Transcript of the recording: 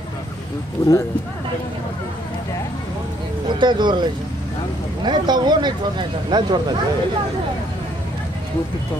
ओते जोर लै छै। नहि तबो नहि छोड़नाइ छै। नहि छोड़नाइ छै।